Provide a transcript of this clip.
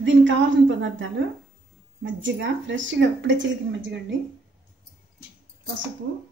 దీనికి కావాల్సిన పదార్థాలు: మజ్జిగ, ఫ్రెష్గా ఇప్పుడే చిలికిన మజ్జిగ అండి, పసుపు.